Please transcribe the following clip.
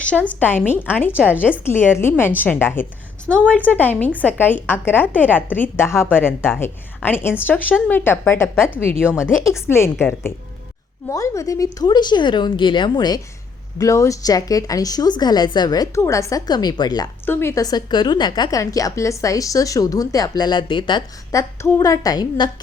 Timing आणि charges clearly mentioned आहेत. Snow वर्ल्डचं timing सकाळी 11 ते रात्री 10पर्यंत आहे आणि इन्स्ट्रक्शन मी टप्प्याटप्प्यात व्हिडिओमध्ये एक्सप्लेन करते. मॉलमध्ये मी थोडीशी हरवून गेल्यामुळे ग्लोव्ज, जॅकेट आणि शूज घालायचा वेळ थोडासा कमी पडला. तुम्ही तसं करू नका, कारण की आपल्या साईजचं शोधून ते आपल्याला देतात, त्यात थोडा टाईम नक्की.